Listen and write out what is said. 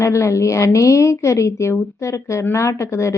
ಚಾನಲ್ನಲ್ಲಿ ಅನೇಕ ರೀತಿಯ ಉತ್ತರ ಕರ್ನಾಟಕದ.